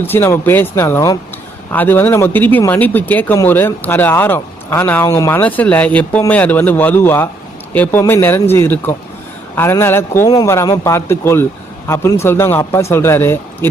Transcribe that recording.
நம்ம பேசினாலும் அது வந்து நம்ம திருப்பி மன்னிப்பு கேட்கும் போது அது ஆறும். ஆனால் அவங்க மனசில் எப்போவுமே அது வந்து வலுவாக எப்போவுமே நிறைஞ்சு இருக்கும். அதனால் கோபம் வராமல் பார்த்துக்கொள் அப்படின்னு சொல்லிட்டு அவங்க அப்பா சொல்கிறாரு.